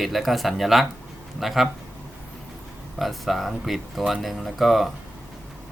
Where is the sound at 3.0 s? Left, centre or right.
Centre.